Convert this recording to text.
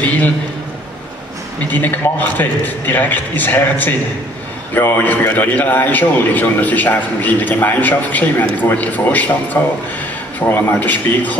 Viel mit ihnen gemacht hat, direkt ins Herz hinein. Ja, ich bin ja da nicht allein schuldig, sondern es war einfach in der Gemeinschaft gewesen. Wir haben einen guten Vorstand gehabt, vor allem auch der Spiko.